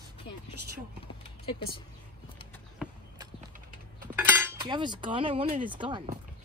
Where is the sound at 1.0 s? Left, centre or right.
Centre.